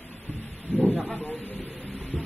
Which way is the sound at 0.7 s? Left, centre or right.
Left.